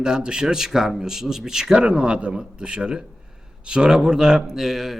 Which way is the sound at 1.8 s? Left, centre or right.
Right.